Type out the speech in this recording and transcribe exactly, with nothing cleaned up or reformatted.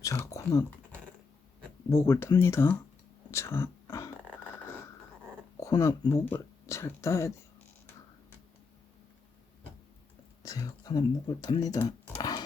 자, 코난 목을 땁니다. 자, 코난 목을 잘 따야 돼요. 제가 코난 목을 땁니다.